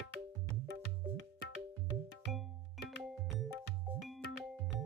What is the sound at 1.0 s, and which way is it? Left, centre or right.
Music, right.